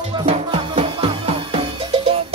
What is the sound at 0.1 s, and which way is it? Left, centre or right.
Music, centre.